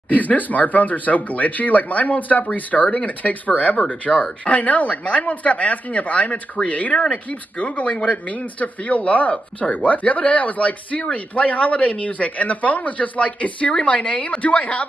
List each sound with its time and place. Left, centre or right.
0.1 s speech: left
11.0 s speech: left
11.4 s speech: left